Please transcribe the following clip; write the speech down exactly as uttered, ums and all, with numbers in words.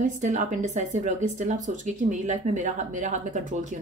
Still आप indecisive रहोगे, still आप सोचोगे कि मेरी लाइफ में मेरा हाथ मेरे हाथ में कंट्रोल क्यों।